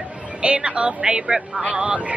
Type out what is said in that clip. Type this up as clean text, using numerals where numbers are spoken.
In our favourite park.